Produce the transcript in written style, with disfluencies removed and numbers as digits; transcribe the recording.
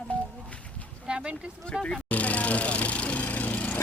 Tab entries కూడా.